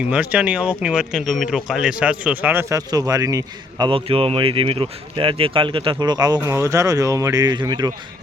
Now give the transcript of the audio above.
મરચાંની આવકની વાત કરીએ તો મિત્રો, કાલે 700, 750 ભારીની આવક જોવા મળી હતી મિત્રો. એટલે આજે કાલ કરતાં થોડોક આવકમાં વધારો જોવા મળી રહ્યો છે મિત્રો.